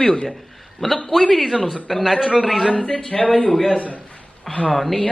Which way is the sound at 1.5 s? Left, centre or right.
Centre.